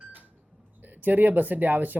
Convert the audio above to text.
ചെറിയ ബസ്സിന്റെ ആവശ്യം.